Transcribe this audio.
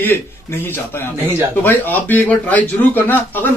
ये नहीं जाता यहाँ पे। नहीं जाता। तो भाई आप भी एक बार ट्राई जरूर करना। अगर।